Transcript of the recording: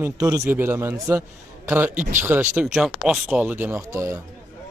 400 ga beraman desa, 42 qilishda ukam oz qoldi demoqda.